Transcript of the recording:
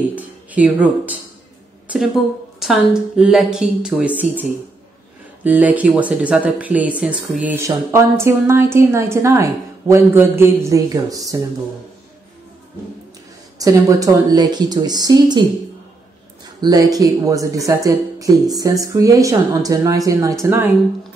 He wrote, Tinubu turned Lekki to a city. Lekki was a deserted place since creation until 1999, when God gave Lagos Tinubu. Tinubu turned Lekki to a city. Lekki was a deserted place since creation until 1999.